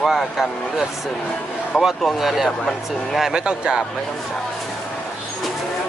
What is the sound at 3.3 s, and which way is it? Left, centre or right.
Speech, centre.